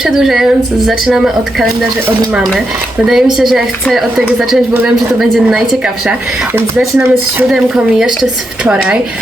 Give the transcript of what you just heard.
Przedłużając, zaczynamy od kalendarzy od mamy. Wydaje mi się, że ja chcę od tego zacząć, bo wiem, że to będzie najciekawsze. Więc zaczynamy z siódemką jeszcze z wczoraj.